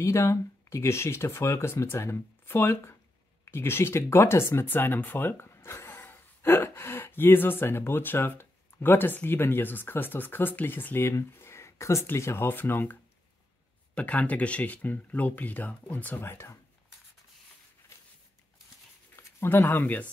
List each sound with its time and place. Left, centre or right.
0.0 s speech: left
16.2 s speech: left
19.1 s speech: left